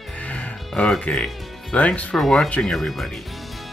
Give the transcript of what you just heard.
Okay, thanks for watching, everybody.